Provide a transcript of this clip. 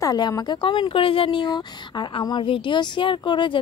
তাহলে আমাকে কমেন্ট করে জানিও, আর আমার ভিডিও শেয়ার করো।